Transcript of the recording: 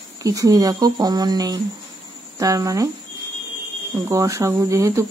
কিছুই দেখো কমন নেই, তার মানে গসাগু যেহেতু